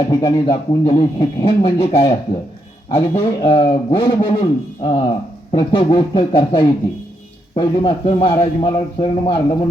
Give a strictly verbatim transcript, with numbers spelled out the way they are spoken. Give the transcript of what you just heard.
ठिकाणी दाखवून दिले शिक्षण म्हणजे काय असतं. अगदी अ, गोड बोलून अ, प्रत्येक गोष्ट करता येते. पहिली मास्तर महाराज मला सरण मारलं म्हणून.